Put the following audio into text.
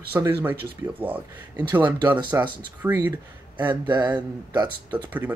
Sundays might just be a vlog until I'm done Assassin's Creed, and then that's pretty much.